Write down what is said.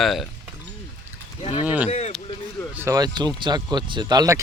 হ্যাঁ। সবাই চুক চাক করছে তালটা।